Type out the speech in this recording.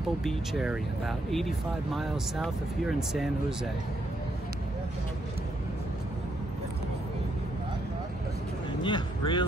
Beach area, about 85 miles south of here in San Jose. And yeah, really.